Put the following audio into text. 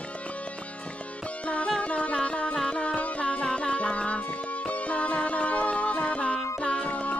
La la la la la la la la la la la la la la la.